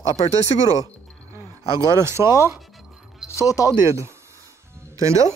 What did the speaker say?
Apertou e segurou. Agora é só soltar o dedo. Entendeu?